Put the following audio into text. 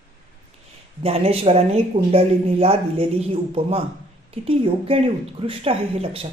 ज्ञानेश्वरांनी कुंडलिनीला दिलेली ही उपमा किती योग्य आणि उत्कृष्ट आहे हे लक्षात.